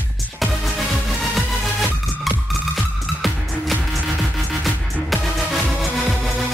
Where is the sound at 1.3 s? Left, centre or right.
Centre.